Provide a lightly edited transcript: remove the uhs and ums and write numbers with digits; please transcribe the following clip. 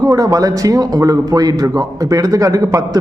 வளர்ச்சியும் உங்களுக்கு போயிட்டு இருக்கும். இப்போ எடுத்துக்காட்டுக்கு 10